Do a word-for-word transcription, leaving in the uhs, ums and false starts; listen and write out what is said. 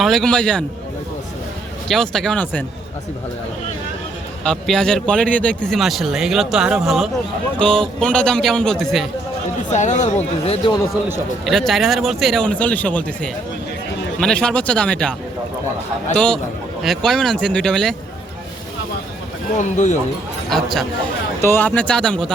আলাইকুম ভাইজান, কি অবস্থা, কেমন আছেন? আছি ভালো, আলহামদুলিল্লাহ। আহ, পেঁয়াজের কোয়ালিটি দিয়ে দেখতেছি মার্শাল্লাহ, এগুলো তো আরো ভালো। তো কোনটার দাম কেমন বলতেছে? এটি চার হাজার বলতেছে, এটি উনচল্লিশ হবে। এটা চার হাজার বলছে, এটা উনচল্লিশশো বলতেছে, মানে সর্বোচ্চ দাম এটা। তো এ, কয় মণ আনছেন দুইটা মিলে? মন দুই হবে। আচ্ছা, তো আপনার চা দাম কত?